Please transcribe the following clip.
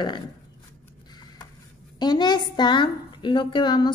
En esta lo que vamos